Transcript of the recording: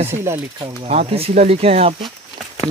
शिला लिखा हुआ है। हाथी शिला लिखे हैं यहाँ पे।